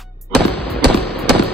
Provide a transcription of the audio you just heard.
(no speech)